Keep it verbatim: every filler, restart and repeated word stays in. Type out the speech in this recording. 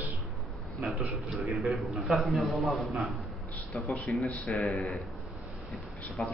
Ναι, τόσο, τόσο δεν βγαίνει περίπου. Ναι. Κάθε μια εβδομάδα. Ναι. Στόχος είναι σε, σε βάθος.